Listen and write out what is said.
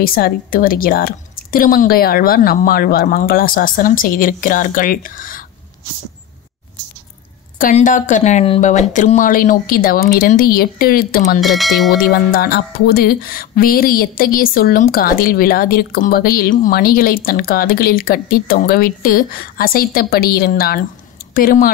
சாதித்து வருகிறார். திருமங்கையாழ்வார், நம்மாழ்வார் மங்களாசாசனம் செய்திருக்கிறார்கள். கண்டாகர்ணன் என்பவன் திருமாலை நோக்கி தவம் இருந்து 8 எழுத்து மந்திரத்தை ஓதி வந்தான். அப்போது வேறு எத்தகைய சொல்லும் காதில் விழாதிருக்கும் வகையில் மணிகளை தன் காதுகளில் கட்டி தொங்கவிட்டு அசைத்தபடி இருந்தான். பெருமாள்.